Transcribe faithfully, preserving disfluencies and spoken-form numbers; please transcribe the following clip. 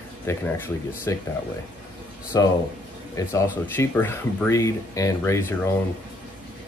They can actually get sick that way. So it's also cheaper to breed and raise your own.